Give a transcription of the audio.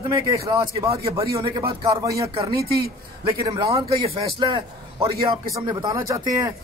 के अखराज के बाद, ये बरी होने के बाद कार्रवाइयाँ करनी थी, लेकिन इमरान का ये फैसला है और ये आपके सामने बताना चाहते हैं।